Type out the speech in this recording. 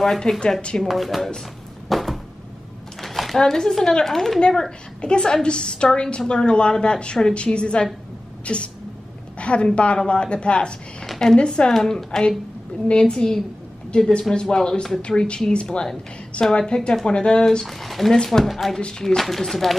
I picked up two more of those. This is another, I had never, I guess I'm just starting to learn a lot about shredded cheeses. I just haven't bought a lot in the past. And this, Nancy did this one as well. It was the 3 cheese blend. So I picked up one of those, and this one I just used for just about